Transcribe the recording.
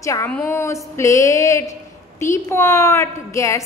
চামচ, plate, teapot, gas.